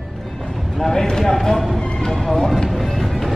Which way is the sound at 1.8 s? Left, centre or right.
Left.